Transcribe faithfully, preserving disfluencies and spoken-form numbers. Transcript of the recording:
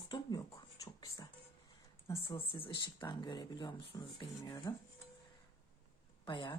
Yok. Çok güzel. Nasıl siz ışıktan görebiliyor musunuz bilmiyorum. Bayağı.